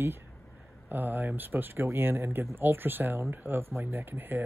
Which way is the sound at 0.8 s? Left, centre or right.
Right.